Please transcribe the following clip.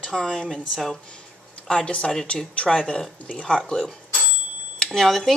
Time, and so I decided to try the hot glue. Now the thing